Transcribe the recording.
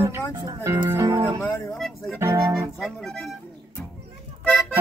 Rancho de Doña Mari, vamos a ir avanzándole.